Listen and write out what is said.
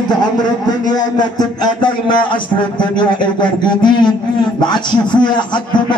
عمر الدنيا ما تبقى دايما، أصل الدنيا إيجار جديد، ما عادش فيها حد.